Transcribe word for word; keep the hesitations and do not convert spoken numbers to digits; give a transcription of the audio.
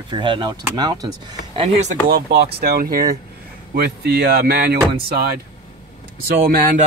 If you're heading out to the mountains. And here's the glove box down here with the uh, manual inside. So Amanda,